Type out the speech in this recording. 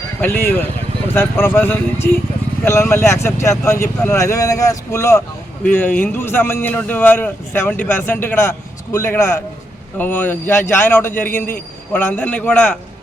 మళ్ళీ ఒకసారి పునఃపరిశీలించి పిల్లల్ని మళ్ళీ యాక్సెప్ట్ చేస్తామని చెప్పాను. అదేవిధంగా స్కూల్లో హిందూకి సంబంధించినటువంటి వారు 70% ఇక్కడ స్కూల్లో ఇక్కడ జాయిన్ అవ్వడం జరిగింది. వాళ్ళందరినీ కూడా.